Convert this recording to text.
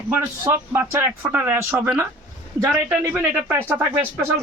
মানে সব বাচ্চার এক ফোঁটা র্যাশ হবে না। যারা এটা নেবেন, এটা প্রাইসটা থাকবে স্পেশাল।